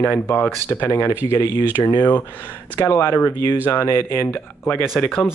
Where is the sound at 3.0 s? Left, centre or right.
Left.